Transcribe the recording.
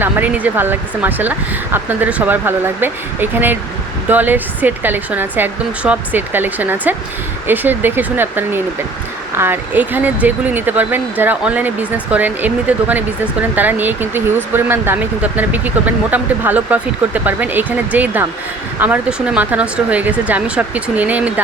আমারই নিজে ভালো লাগতেছে মাশাআল্লাহ, আপনাদেরও সবার ভালো লাগবে। এখানে ডলের সেট কালেকশন আছে, একদম সব সেট কালেকশন আছে, এসে দেখে শুনে আপনারা নিয়ে নেবেন। আর এইখানে যেগুলি নিতে পারবেন, যারা অনলাইনে বিজনেস করেন, এমনিতে দোকানে বিজনেস করেন, তারা নিয়ে কিন্তু হিউজ পরিমাণ দামে কিন্তু আপনারা বিক্রি করবেন, মোটামুটি ভালো প্রফিট করতে পারবেন। এখানে যেই দাম, আমার তো শুনে মাথা নষ্ট হয়ে গেছে যে আমি সব কিছু নিয়ে নিই, আমি।